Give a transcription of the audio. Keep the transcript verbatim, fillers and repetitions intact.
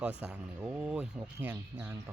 ก่อสร้างนี่โอ้ยหกแฮงย่าง